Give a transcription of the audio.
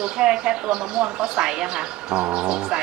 แค่ตัวมะม่วงเขาใสอะค่ะ อ๋อ ใส.